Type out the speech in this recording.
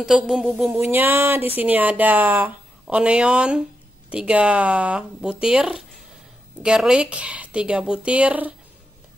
Untuk bumbu-bumbunya di sini ada onion 3 butir, garlic 3 butir,